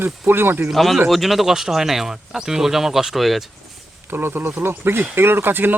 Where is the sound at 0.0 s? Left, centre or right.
Right.